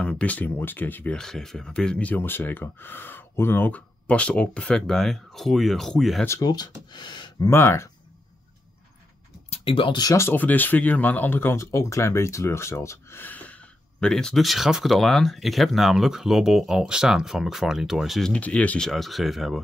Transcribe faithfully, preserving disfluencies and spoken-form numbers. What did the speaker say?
Bisley hem ooit een keertje weergegeven heeft. Maar ik weet het niet helemaal zeker. Hoe dan ook, past er ook perfect bij. Goeie, goede headsculpt. Maar ik ben enthousiast over deze figure, maar aan de andere kant ook een klein beetje teleurgesteld. Bij de introductie gaf ik het al aan. Ik heb namelijk Lobo al staan van McFarlane Toys. Dit is niet de eerste die ze uitgegeven hebben.